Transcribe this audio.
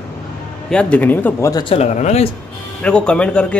यार दिखने में तो बहुत अच्छा लग रहा है ना गाइस, मेरे को कमेंट करके।